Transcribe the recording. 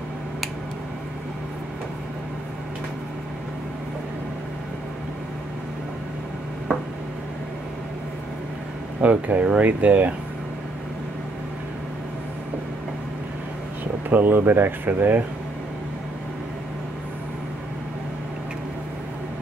Okay, right there. So put a little bit extra there.